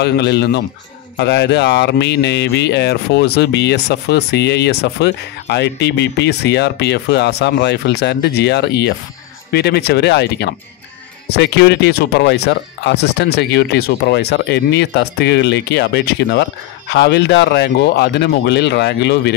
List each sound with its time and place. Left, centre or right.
0.0 s speech: left